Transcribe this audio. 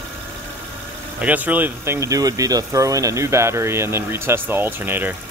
I guess really the thing to do would be to throw in a new battery and then retest the alternator.